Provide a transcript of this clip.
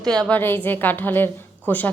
আবার এই যে কাঁঠালের খোসা।